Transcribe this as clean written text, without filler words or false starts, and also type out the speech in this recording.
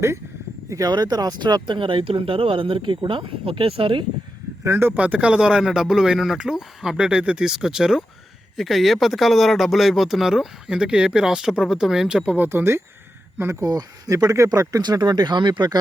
ఇక ఎవరైతే రాష్ట్ర వ్యాప్తంగా రైతులు ఉంటారో వారందరికీ కూడా ఒకేసారి రెండు పథకాల ద్వారా ఆయన డబ్బులు వేయనున్నట్లు అప్డేట్ అయితే తీసుకొచ్చారు. ఇక ఏ పథకాల ద్వారా డబ్బులు అయిపోతున్నారు, ఇంతకీ ఏపీ రాష్ట్ర ప్రభుత్వం ఏం చెప్పబోతుంది, మనకు ఇప్పటికే ప్రకటించినటువంటి హామీ ప్రకారం.